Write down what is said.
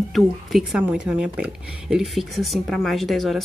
Fixa muito na minha pele. Ele fixa assim pra mais de 10 horas.